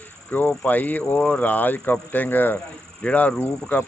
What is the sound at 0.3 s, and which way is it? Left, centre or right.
Speech, left.